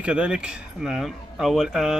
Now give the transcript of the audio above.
كذلك. نعم، أو الآن.